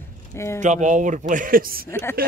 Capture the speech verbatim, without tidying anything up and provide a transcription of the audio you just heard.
Yeah, drop all over the place.